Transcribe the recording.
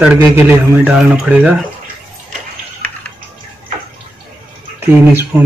तड़के के लिए हमें डालना पड़ेगा 3 स्पून।